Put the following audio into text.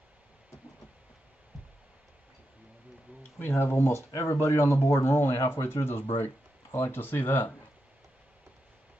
We have almost everybody on the board, and we're only halfway through this break. I like to see that.